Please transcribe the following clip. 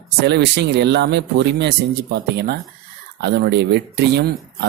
சில விஷயங்கள் எல்லாமே பொறுமையாக செஞ்சு பார்த்தீங்கன்னா அதனுடைய வெற்றியும்.